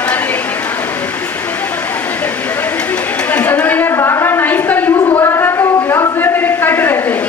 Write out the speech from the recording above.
असल में बार बार नाइफ का यूज हो रहा था तो ग्लव्स जो है मेरे कट रहे थे।